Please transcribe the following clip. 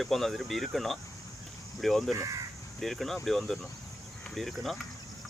எப்போ வந்தாலும் சரி, இப்படி இருக்குன்னா இப்படி வந்துடணும், இப்படி இருக்குன்னா இப்படி வந்துடணும், இப்படி இருக்குன்னா.